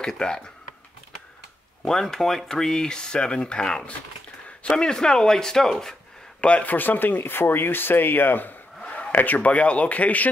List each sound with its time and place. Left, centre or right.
0.0 s speech: centre
1.9 s speech: centre
6.4 s a man's voice: left
6.7 s speech: left
8.8 s speech: left